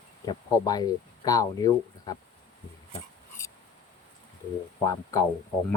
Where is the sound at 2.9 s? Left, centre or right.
Centre.